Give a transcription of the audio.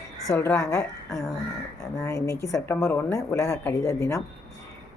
சொல்கிறாங்க. நான் இன்றைக்கி செப்டம்பர் 1 உலக கடித தினம்.